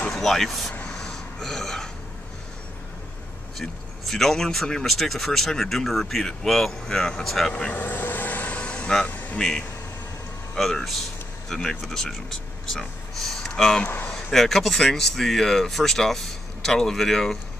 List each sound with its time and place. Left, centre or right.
0.1 s speech: centre
0.9 s burping: centre
4.1 s speech: centre
7.7 s vehicle: left
9.0 s a sound: left
9.4 s speech: centre